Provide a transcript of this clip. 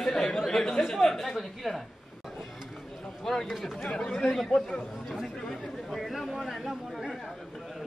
கொஞ்சம் கீழே.